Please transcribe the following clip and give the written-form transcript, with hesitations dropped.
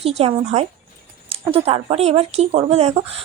কেমন হয়। তো তারপরে এবার কি করব দেখো।